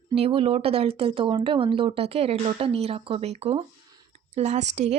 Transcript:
ನೀವು ಲೋಟದ ಅಳತೆಲಿ ತೊಗೊಂಡ್ರೆ ಒಂದು ಲೋಟಕ್ಕೆ 2 ಲೋಟ ನೀರು ಹಾಕ್ಕೋಬೇಕು. ಲಾಸ್ಟಿಗೆ.